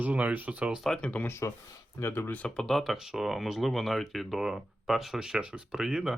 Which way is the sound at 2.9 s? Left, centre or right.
Centre.